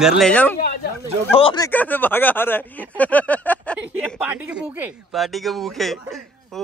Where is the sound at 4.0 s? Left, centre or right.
Centre.